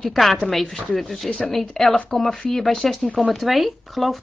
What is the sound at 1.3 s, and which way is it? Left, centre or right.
A woman's voice, centre.